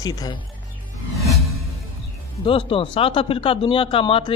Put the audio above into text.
स्थित है। दोस्तों, साउथ अफ्रीका दुनिया का मात्र